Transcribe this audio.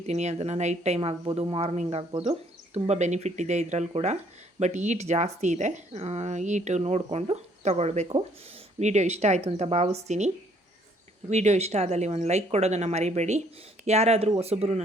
ಅದನ್ನು night time ಆಗ್ಬೋದು, morning ಆಗ್ಬೋದು. ತುಂಬ ಬೆನಿಫಿಟ್ ಇದೆ ಇದರಲ್ಲಿ ಕೂಡ. ಬಟ್ ಈಟ್ ಜಾಸ್ತಿ ಇದೆ, ಈಟು ನೋಡಿಕೊಂಡು ತಗೊಳ್ಬೇಕು. ವಿಡಿಯೋ ಇಷ್ಟ ಆಯಿತು ಅಂತ ಭಾವಿಸ್ತೀನಿ. ವಿಡಿಯೋ ಇಷ್ಟ ಆದಲ್ಲಿ ಒಂದು ಲೈಕ್ ಕೊಡೋದನ್ನು ಮರಿಬೇಡಿ. ಯಾರಾದರೂ ಹೊಸಬರು.